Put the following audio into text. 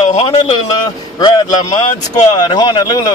Honolulu, ride la Mod Squad, Honolulu.